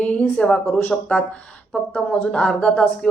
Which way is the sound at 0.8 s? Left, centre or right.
Left.